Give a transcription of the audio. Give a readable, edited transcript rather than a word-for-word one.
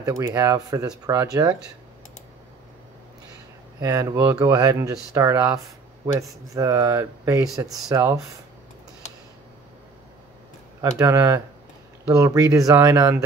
That we have for this project. And we'll go ahead and just start off with the base itself. I've done a little redesign on